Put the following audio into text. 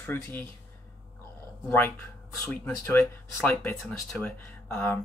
Fruity, ripe sweetness to it, slight bitterness to it.